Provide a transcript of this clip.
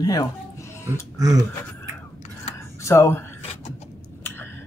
Hell. So.